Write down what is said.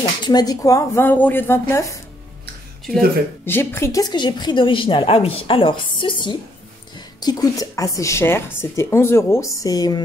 Tu m'as dit quoi? 20 € au lieu de 29? Tout à fait. J'ai pris, qu'est-ce que j'ai pris d'original? Ah oui, alors ceci, qui coûte assez cher, c'était 11 €, c'est